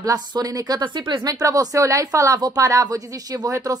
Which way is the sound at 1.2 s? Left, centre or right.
Right.